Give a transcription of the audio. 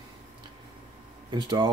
Install